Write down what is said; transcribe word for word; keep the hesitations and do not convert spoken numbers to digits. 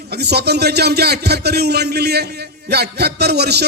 अगदी स्वातंत्र्याची आमची अठ्याहत्तरी उलांडलेली आहे. या अठ्याहत्तर वर्ष.